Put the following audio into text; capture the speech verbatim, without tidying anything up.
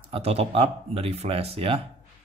atau top up dari flash ya.